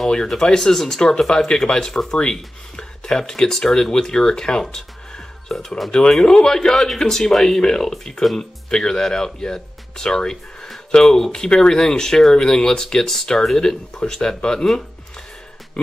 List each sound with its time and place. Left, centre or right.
0.4 s speech: centre